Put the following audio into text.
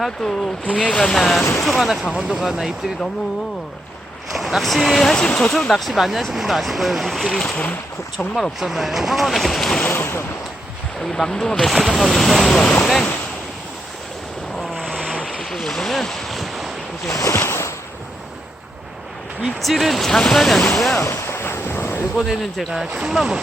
하도 동해 가나 속초 가나 강원도 가나 입질이 너무 낚시하신 저처럼 낚시 많이 하신 분들 아실 거예요. 입질이 정말 없잖아요. 황홀하게 잡히고. 그래서 여기 망둥어 매차장 가서 왔는데 지금 여기는 보세요. 입질은 장난이 아니고요. 이번에는 제가 큰맘 먹고.